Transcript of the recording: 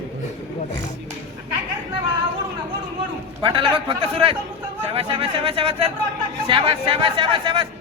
काय करत नाही बाळा, ओढून ओढून ओढून. पाटाला बघ फक्त सूरज. शाबास शाबास शाबास शाबास, चल. शाबास शाबास शाबास शाबास.